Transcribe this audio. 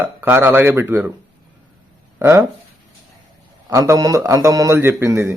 Car అలాగే పెట్టుకారు. అంతకుముందు చెప్పింది ఇది.